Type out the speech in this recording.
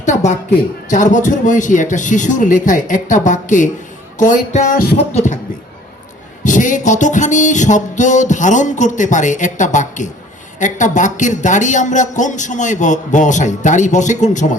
একটা বাক্যে 4 বছর বয়সী একটা শিশুর লেখায় একটা বাক্যে কয়টা শব্দ থাকবে, সে কতখানি শব্দ ধারণ করতে পারে একটা বাক্যে, একটা বাক্যের দাড়ি আমরা কোন সময় বসাই, দাড়ি বসে কোন সময়।